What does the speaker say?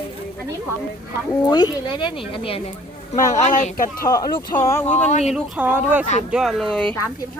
อันนี้ของ อุ้ย พี่เลยได้นี่อันเนี้ยเนี่ย หมากอะไรกระท้อลูกท้ออุ้ยมันมีลูกท้อด้วยสุดยอดเลย 35